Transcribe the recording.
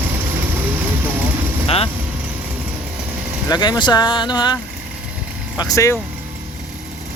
Ha? Lagay mo sa ano ha? Paksiw.